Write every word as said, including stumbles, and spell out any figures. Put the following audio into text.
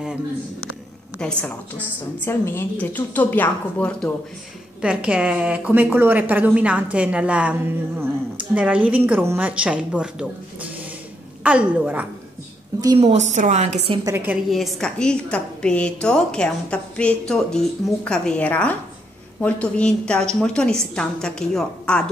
Del salotto sostanzialmente, tutto bianco bordeaux, perché come colore predominante nella, nella living room c'è il bordeaux. Allora, vi mostro anche, sempre che riesca, il tappeto, che è un tappeto di mucca vera, molto vintage, molto anni settanta, che io adoro.